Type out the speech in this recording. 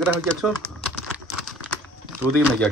Grajo ya chun. Tú dime ya.